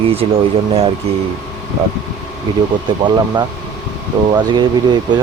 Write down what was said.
গিয়েছিলো, ওই জন্যে আর কি আর ভিডিও করতে পারলাম না। তো আজকের ভিডিও এই পর্যন্ত।